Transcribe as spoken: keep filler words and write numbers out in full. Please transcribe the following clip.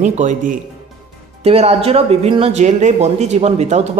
କଏଦୀ। ତେବେ ରାଜ୍ୟର ବିଭିନ୍ନ ଜେଲରେ ବନ୍ଦୀ ଜୀବନ ବିତାଉଥିବା।